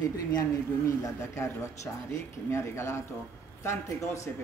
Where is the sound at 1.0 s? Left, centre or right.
Left.